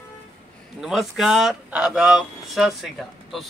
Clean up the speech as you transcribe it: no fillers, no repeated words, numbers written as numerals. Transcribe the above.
नमस्कार, आदाब, सत श्री अकाल। तो।